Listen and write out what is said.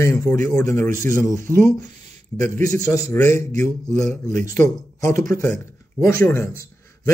Name for the ordinary seasonal flu that visits us regularly. So, how to protect? Wash your hands.